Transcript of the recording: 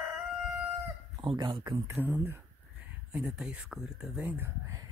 Ó o galo cantando. Ainda tá escuro, tá vendo?